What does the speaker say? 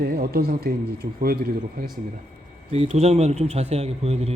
어떤 상태인지 좀 보여드리도록 하겠습니다. 여기 도장면을 좀 자세하게 보여드리면.